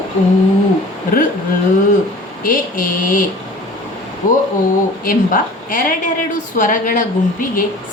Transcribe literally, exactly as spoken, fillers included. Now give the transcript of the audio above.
ಊ, ಋ ಋ, A A, O ಓ ಎಂಬ ಎರಡೆರಡು ಸ್ವರಗಳ ಗುಂಪಿಗೆ.